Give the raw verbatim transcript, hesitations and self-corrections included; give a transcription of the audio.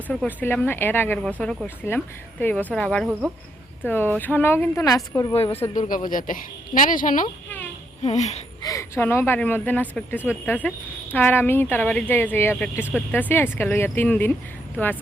বছর করছিলাম না, এর আগের বছরও করছিলাম, তো এই বছর আবার হবো। তো সনাও কিন্তু নাচ করবো এই বছর দুর্গাপূজাতে, না রে সনও? হ্যাঁ, সনাও বাড়ির মধ্যে নাচ প্র্যাকটিস করতে আছে, আর আমি তারা বাড়ির যাইয়া যাইয়া প্র্যাকটিস করতে আছি। আজকাল হইয়া তিন দিন, তো আজ।